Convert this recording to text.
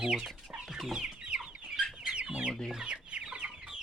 Год. Такий молодий.